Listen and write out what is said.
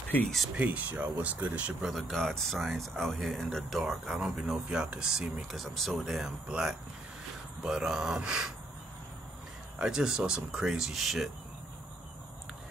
Peace, peace, y'all. What's good? It's your brother God Science out here in the dark. I don't even know if y'all can see me because I'm so damn black. But I just saw some crazy shit.